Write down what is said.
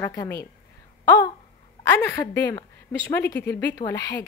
كمان. آه أنا خدامة مش ملكة البيت ولا حاجة.